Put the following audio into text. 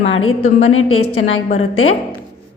ಮಾಡಿ, ತುಂಬಾ ಟೇಸ್ಟ್ ಚೆನ್ನಾಗಿ ಬರುತ್ತೆ.